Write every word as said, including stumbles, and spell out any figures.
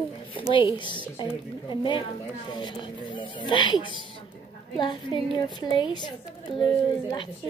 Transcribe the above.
Place. I, I meant face. Laugh in your face, blue laugh.